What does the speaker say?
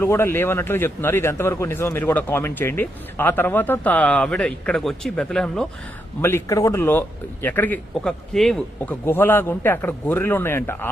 కూడా లేవన్నట్లుగా చెప్తున్నారు. ఇది ఎంతవరకు నిజమో మీరు కూడా కామెంట్ చేయండి. ఆ తర్వాత ఆవిడ ఇక్కడికి వచ్చి బెత్లెహేంలో మళ్ళీ ఇక్కడ కూడా ఎక్కడికి ఒక కేవ్, ఒక గుహలాగా ఉంటే అక్కడ గొర్రెలు ఉన్నాయంట.